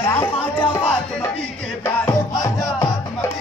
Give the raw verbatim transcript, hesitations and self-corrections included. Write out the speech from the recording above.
ख्वाजा फातिमा के प्यारे, ख्वाजा फातिमा।